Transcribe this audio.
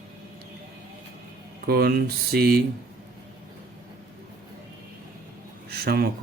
কোণ সি সমকোণ।